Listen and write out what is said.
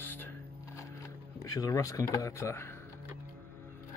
Which is a rust converter.